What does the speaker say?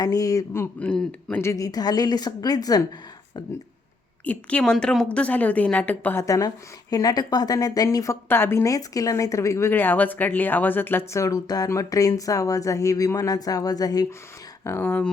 आणि म्हणजे इथं आलेले सगळेच जण इतके मंत्रमुग्ध झाले होते हे नाटक पाहताना. हे नाटक पाहताना त्यांनी फक्त अभिनयच केला नाही, तर वेगवेगळे आवाज काढले. आवाजातला चढ उतार, मग ट्रेनचा आवाज आहे, विमानाचा आवाज आहे.